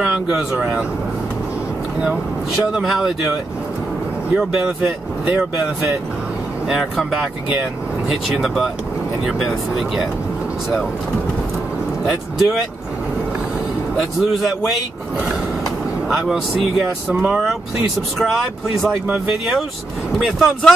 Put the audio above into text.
Around goes around. You know, show them how they do it. Your benefit, their benefit, and I'll come back again and hit you in the butt and your benefit again. So, let's do it. Let's lose that weight. I will see you guys tomorrow. Please subscribe. Please like my videos. Give me a thumbs up.